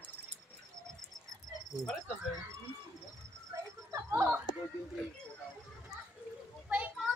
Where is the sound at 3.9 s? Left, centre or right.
Right.